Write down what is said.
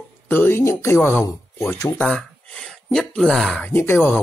Tới những cây hoa hồng của chúng ta, nhất là những cây hoa hồng.